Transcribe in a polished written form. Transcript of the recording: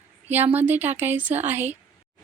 यामध्ये टाकायचं आहे.